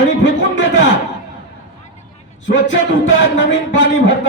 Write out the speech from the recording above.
फेकून देतात, स्वच्छ धुतात, नवीन पाणी भरतात.